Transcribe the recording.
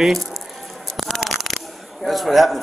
That's what happened.